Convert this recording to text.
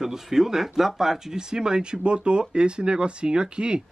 Os fios, né? Na parte de cima a gente botou esse negocinho aqui.